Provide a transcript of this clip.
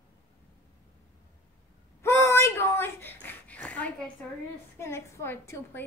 Hi guys! Hi guys, so we're just gonna explore two places.